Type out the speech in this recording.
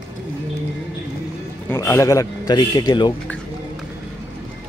अलग अलग तरीके के लोग।